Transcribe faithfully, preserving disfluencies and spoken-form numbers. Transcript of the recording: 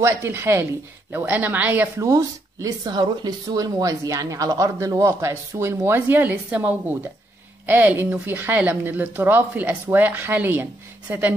الوقت الحالي لو أنا معايا فلوس لسه هروح للسوق الموازي، يعني على أرض الواقع السوق الموازية لسه موجودة. قال إنه في حالة من الاضطراب في الأسواق حاليا. ستن.